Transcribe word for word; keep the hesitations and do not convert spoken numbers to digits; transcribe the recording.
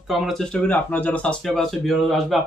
কমানোর চেষ্টা করি। আপনারা যারা সাবস্ক্রাইবার আছে, ভিউয়ার আসবে।